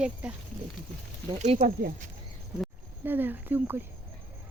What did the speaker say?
একটা। এই পাশ দিয়া। দাদা, জুম করি।